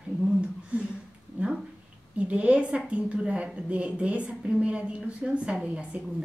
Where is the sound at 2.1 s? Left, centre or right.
Centre.